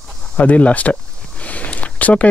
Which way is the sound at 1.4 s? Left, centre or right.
Left.